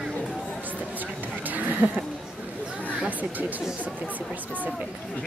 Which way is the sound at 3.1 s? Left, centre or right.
Right.